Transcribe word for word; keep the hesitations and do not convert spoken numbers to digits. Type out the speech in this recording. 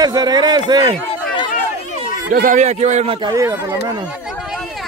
Regrese, regrese. Yo sabía que iba a ir una caída, por lo menos.